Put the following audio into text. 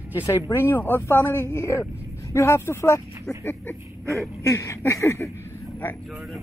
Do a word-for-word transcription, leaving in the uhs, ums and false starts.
She said, bring your whole family here. You have to fly. Jordan.